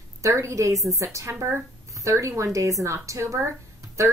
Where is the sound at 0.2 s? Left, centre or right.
Right.